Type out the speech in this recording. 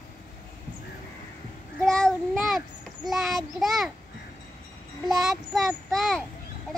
Groundnuts, black gram, black pepper.